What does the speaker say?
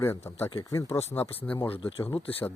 Так як він просто-напросто не може дотягнутися.